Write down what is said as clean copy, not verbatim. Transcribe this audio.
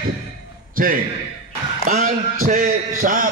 6 5 6 7।